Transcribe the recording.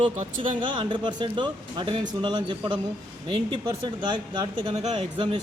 ఖచ్చితంగా 100% అటెండెన్స్ ఉండాలని చెప్పడము, 90% దాటితే కనుక ఎగ్జామినేషన్.